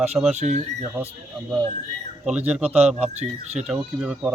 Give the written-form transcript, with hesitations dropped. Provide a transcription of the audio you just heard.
পাশাপাশি যে আমরা কলেজের কথা ভাবছি, সেটাও কীভাবে করা।